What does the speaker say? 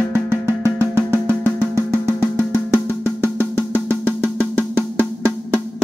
(no speech)